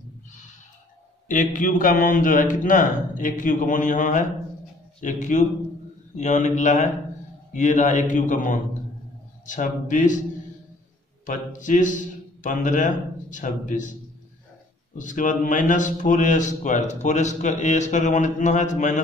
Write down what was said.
ए cube का मान जो है कितना है, ए क्यूब का मान यहाँ है, ए क्यूब यहाँ निकला है, ये रहा ए क्यूब का मान 26 25 15 26। उसके बाद -4a square, तो 4 a square का मान इतना है तो माइनस।